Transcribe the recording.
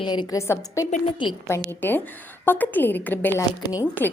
இருக்கிற சப்ஸ்கிரைப் பட்டனை கிளிக் பண்ணிவிட்டு பக்கத்தில் இருக்கிற பெல் ஐக்கனையும் கிளிக்.